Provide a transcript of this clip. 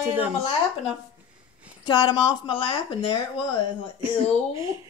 On my lap, and I got him off my lap, and there it was. Like, ew.